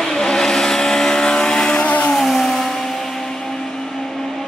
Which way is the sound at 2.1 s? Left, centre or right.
Centre.